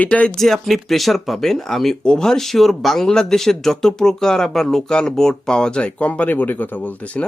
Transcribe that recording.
এটাই যে আপনি প্রেসার পাবেন, আমি ওভার শিওর বাংলাদেশের যত প্রকার আপনার লোকাল বোর্ড পাওয়া যায়, কোম্পানি বোর্ডের কথা বলতেছি না।